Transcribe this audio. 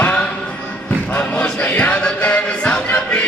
А можна я до тебе завтра прийду?